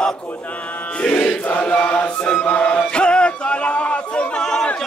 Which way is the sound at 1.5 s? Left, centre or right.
Left.